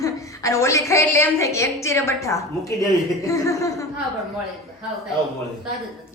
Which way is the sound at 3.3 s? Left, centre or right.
Centre.